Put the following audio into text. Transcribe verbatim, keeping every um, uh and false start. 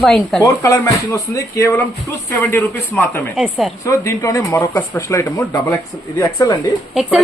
Wine colour. Four colour matching వస్తుంది. కేవలం two seventy rupees మాత్రమే. Yes sir. So దీంట్లోనే మరొక special item double XL. ఇది ఎక్సెల్ అండి. X L.